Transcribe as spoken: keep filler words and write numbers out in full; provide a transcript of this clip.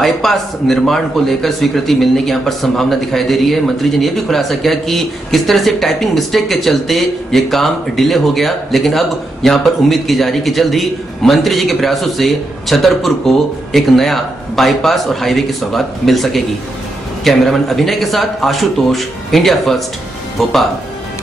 Bypass निर्माण को लेकर स्वीकृति मिलने की यहाँ पर संभावना दिखाई दे रही है। मंत्री जी ने यह भी खुलासा किया कि किस तरह से टाइपिंग मिस्टेक के चलते ये काम डिले हो गया, लेकिन अब यहाँ पर उम्मीद की जा रही है कि जल्द ही मंत्री जी के प्रयासों से छतरपुर को एक नया बाईपास और हाईवे की सौगात मिल सकेगी। कैमरामैन अभिनय के साथ आशुतोष, इंडिया फर्स्ट, भोपाल।